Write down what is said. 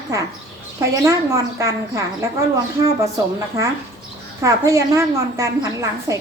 ค่ะ พญานาคงอนกันค่ะ แล้วก็รวงข้าวผสมนะคะ ค่ะพญานาคงอนกันหันหลังใส่